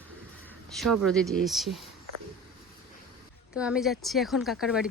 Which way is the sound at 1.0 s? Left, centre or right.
Centre.